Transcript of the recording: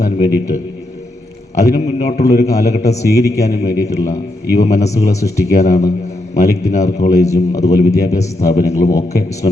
വേണ്ടിയിട്ട്, അതിനും മുന്നോട്ടുള്ളൊരു കാലഘട്ടം സ്വീകരിക്കാനും വേണ്ടിയിട്ടുള്ള യുവ മനസ്സുകളെ സൃഷ്ടിക്കാനാണ് മാലിക് ദിനാർ കോളേജും അതുപോലെ വിദ്യാഭ്യാസ സ്ഥാപനങ്ങളും ഒക്കെ.